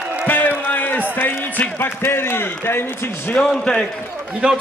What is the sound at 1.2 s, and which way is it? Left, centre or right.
Speech, left.